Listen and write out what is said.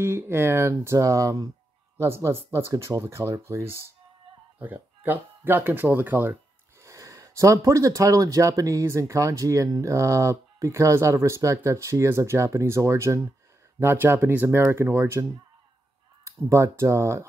And let's control the color, please. Okay, got control of the color. So I'm putting the title in Japanese and kanji, and because out of respect that she is of Japanese origin, not Japanese American origin, but